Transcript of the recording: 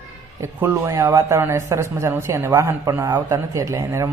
એ ખુલ્લું અહીંયા વાતાવરણ સરસ મજાનું છે અને વાહન પણ આવતા નથી, એટલે એને.